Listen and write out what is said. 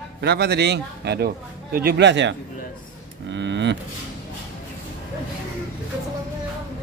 Berapa tadi? Aduh, 17 ya? 17.